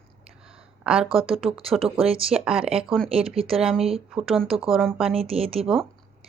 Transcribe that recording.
আর কতটুক ছোট করেছি। আর এখন এর ভিতরে আমি ফুটন্ত গরম পানি দিয়ে দিব।